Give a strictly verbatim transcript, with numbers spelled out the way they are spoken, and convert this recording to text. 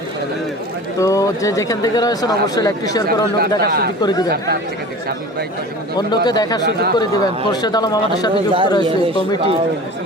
তো যে যেখান থেকে রয়েছেন অবশ্যই লাইকটি শেয়ার করে অন্যকে দেখার সুযোগ করে দিবেন, অন্যকে দেখার সুযোগ করে দিবেন। খোরশেদ আলম আমাদের সাথে যুক্ত রয়েছে কমিটি।